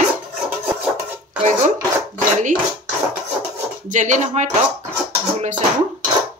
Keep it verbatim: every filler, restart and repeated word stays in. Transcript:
হৈ গ'ল jelly. Jelly নহয়, টক, ভুল হৈছে মোৰ।